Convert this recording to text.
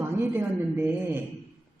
왕이 되었는데.